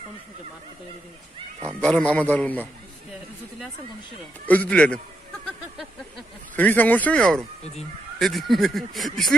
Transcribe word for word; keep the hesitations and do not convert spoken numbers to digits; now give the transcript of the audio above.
Konuşmayacağım artık öyle dediğin için. Tamam, darılma ama darılma. İşte özür dilersen konuşurum. Özür dilerim. Semih sen konuştun mu yavrum? Ne diyeyim? Ne diyeyim? İsmi